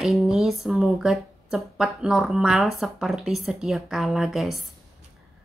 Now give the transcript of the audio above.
Ini semoga cepat normal seperti sedia kala, guys.